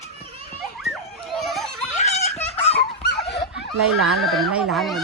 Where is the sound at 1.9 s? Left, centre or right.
Left.